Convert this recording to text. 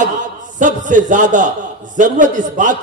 सबसे ज्यादा जरूरत इस बात।